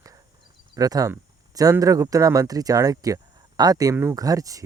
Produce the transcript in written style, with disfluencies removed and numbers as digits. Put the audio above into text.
પ્રથમ ચંદ્રગુપ્તના મંત્રી ચાણક્ય, આ તેમનું ઘર છે.